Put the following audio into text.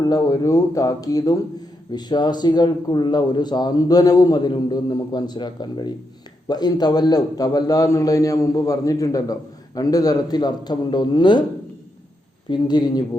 ഒരു താക്കീതും വിശ്വാസികൾക്കുള്ള ഒരു സാന്ത്വനവും അതിലുണ്ട് എന്ന് നമുക്ക് മനസ്സിലാക്കാൻ കഴിയും. വഇൻ തവല്ലൗ, തവല്ല എന്നുള്ളതിന് ഞാൻ മുമ്പ് പറഞ്ഞിട്ടുണ്ടല്ലോ, രണ്ട് തരത്തിൽ അർത്ഥമുണ്ട്. ഒന്ന് പിന്തിരിഞ്ഞു.